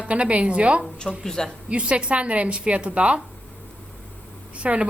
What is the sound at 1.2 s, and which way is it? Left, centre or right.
Speech, centre.